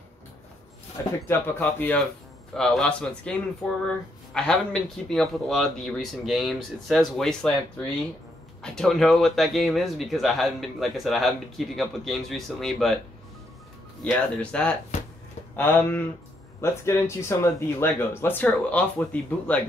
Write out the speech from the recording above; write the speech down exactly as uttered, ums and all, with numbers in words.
I picked up a copy of uh, last month's Game Informer. I haven't been keeping up with a lot of the recent games. It says Wasteland three. I don't know what that game is because I haven't been, like I said, I haven't been keeping up with games recently, but yeah, there's that. Um, let's get into some of the Legos. Let's start off with the bootleg.